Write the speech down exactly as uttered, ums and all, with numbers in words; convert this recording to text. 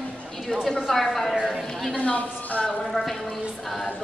You do a tip a firefighter. You even helped uh, one of our families uh,